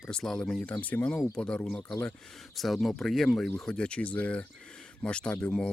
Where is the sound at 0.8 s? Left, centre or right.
Centre.